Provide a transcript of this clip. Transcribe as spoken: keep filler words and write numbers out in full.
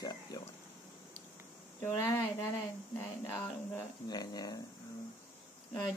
Dạ, Chỗ ra đây, ra đây, đây, đó, đúng rồi. Nhẹ nhẹ. Rồi.